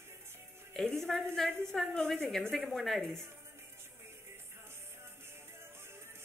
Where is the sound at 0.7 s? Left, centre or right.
Centre.